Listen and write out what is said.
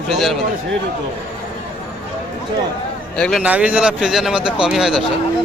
ফ্রিজের মধ্যে এগুলো নাভি জেলা ফ্রিজিয়ানের মধ্যে কমই হয় দর্শক।